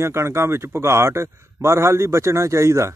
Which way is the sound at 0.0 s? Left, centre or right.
Right.